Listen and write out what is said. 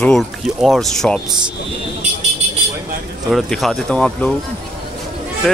Road की और shops थोड़ा दिखा देता हूँ आप लोगों को।